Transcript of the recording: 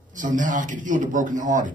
So now I can heal the brokenhearted.